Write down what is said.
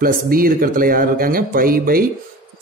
Plus B இருக்கிறதுல யார் இருக்காங்க? Pi by.